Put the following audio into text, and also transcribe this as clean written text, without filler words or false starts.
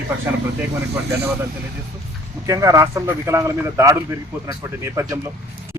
పక్షాన ప్రత్యేకమైనటువంటి ధన్యవాదాలు తెలియజేస్తూ, ముఖ్యంగా రాష్ట్రంలో వికలాంగుల మీద దాడులు పెరిగిపోతున్నటువంటి నేపథ్యంలో.